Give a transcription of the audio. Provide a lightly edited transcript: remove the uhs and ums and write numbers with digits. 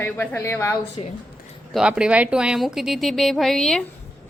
ભાઈ પાછા લેવા આવશે. તો આપણી વાઈટું અહીંયા મૂકી દીધી બે ભાઈએ.